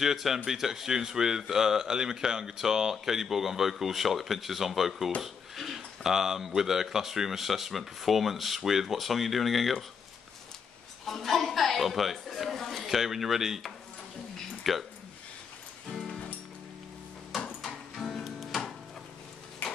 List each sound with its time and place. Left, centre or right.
0.0 s speech: centre
11.1 s a woman's voice: centre
12.8 s speech: centre
17.3 s a sound: centre
17.9 s music: centre
19.6 s tick-tock: left